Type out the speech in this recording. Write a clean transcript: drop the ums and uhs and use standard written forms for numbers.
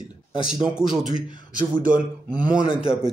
Ainsi donc, aujourd'hui, je vous donne mon interprétation.